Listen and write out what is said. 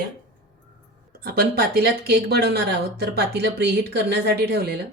आपण पातेल्यात केक बनवणार आहोत, तर पातेलं प्रीहीट करण्यासाठी ठेवलेलं.